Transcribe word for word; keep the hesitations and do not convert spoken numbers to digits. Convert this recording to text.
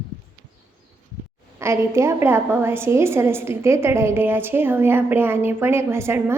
આ રીતે આપણા પૌવા છે એ સરસ રીતે તળાઈ ગયા છે. હવે આપણે આને પણ એક વાસણમાં.